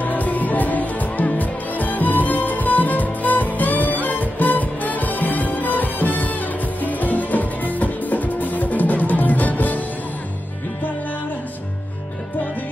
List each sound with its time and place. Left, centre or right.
0.0 s music: left